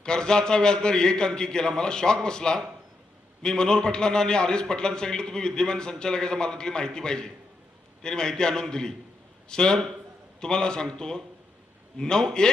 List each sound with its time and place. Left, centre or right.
0.0 s a man's voice: left